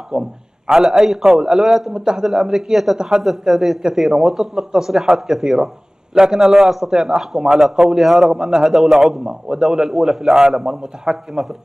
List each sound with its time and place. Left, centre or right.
0.1 s a man's voice: centre
1.9 s a man's voice: centre
3.0 s a man's voice: centre
3.3 s a man's voice: centre